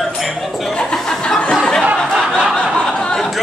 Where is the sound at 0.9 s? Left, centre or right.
Centre.